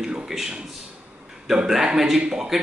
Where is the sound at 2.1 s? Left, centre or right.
Centre.